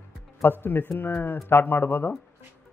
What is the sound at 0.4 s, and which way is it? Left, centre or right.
A man's voice, left.